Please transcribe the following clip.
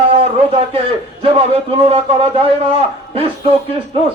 রোজাকে যেভাবে তুলনা করা যায় না, বিষ্ণু কৃষ্ণ।